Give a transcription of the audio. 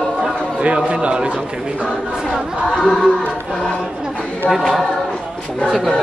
你響邊度啊？你想企邊度？呢度啊，紅色嘅。